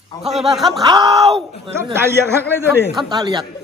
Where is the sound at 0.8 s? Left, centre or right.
Centre.